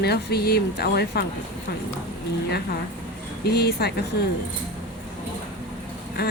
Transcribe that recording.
เนื้อฟิล์มจะเอาไว้ฝั่งนี้นะคะ วิธีใส่ก็คือ